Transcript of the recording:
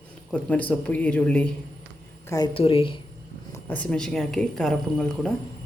ಕೊತ್ತಂಬರಿ ಸೊಪ್ಪು, ಈರುಳ್ಳಿ, ಕಾಯಿ ತುರಿ, ಹಸಿಮೆಣ್ಸಿನ್ಕಾಯಿ ಹಾಕಿ ಖಾರ ಪೊಂಗಲ್ ಕೂಡ.